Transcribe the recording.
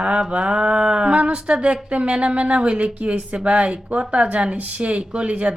বাবা, মানুষটা দেখতে মেনা মেনা হইলে কি হইছে ভাই, কথা জানে সেই কলিজা।